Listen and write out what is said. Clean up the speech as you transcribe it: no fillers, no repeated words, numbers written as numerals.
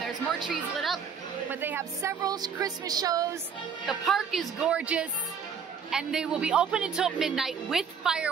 There's more trees lit up, but they have several Christmas shows. The park is gorgeous, and they will be open until midnight with fireworks.